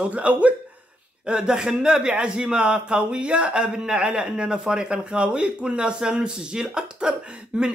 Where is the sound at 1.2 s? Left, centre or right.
Right.